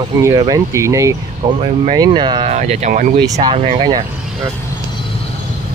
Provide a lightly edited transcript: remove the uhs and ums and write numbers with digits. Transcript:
Cũng như bến chị Ni, cũng mến vợ chồng anh Huy Sang nha cả nhà.